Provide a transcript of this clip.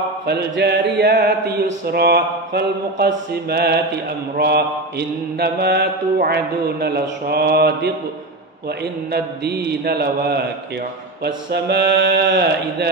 فالجاريات يسرا فالمقسمات أمرا إنما توعدون لصادق وإن الدين لواقع والسماء.